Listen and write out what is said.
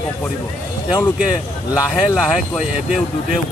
কৰিব। তেওঁলোকে লাহে লাহেকৈ এদেও দুদেও।